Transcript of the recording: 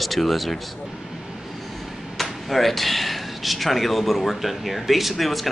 Two lizards. All right, just trying to get a little bit of work done here. Basically what's going